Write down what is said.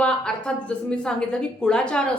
अर्थात जसं मी सांगितलं की कुळाचार.